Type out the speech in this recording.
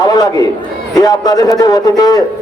ভালো লাগে যে আপনাদের সাথে অতীতে।